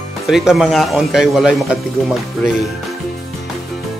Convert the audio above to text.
Salita mga on kay walay makatigo mag-pray.